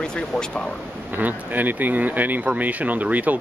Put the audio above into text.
Horsepower. Any information on the retail